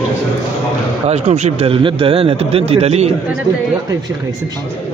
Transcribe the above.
هاي شكون باش يبدا؟ نبدا أنا، تبدا انت دليل. يمشي قيس.